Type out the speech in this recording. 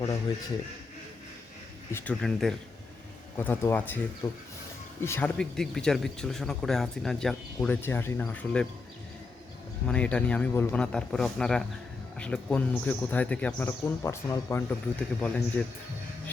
করা হয়েছে, স্টুডেন্টদের কথা তো আছে। তো এই সার্বিক দিক বিচার বিশ্লেষণ করে হাসিনা যা করেছে, হাসিনা আসলে মানে এটা নিয়ে আমি বলবো না। তারপরে আপনারা আসলে কোন মুখে কোথায় থেকে আপনারা কোন personal point of view থেকে বলেন যে।